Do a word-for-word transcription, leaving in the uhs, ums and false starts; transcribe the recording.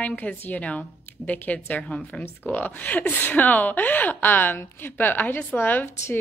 'Cause, you know, the kids are home from school. So, um, but I just love to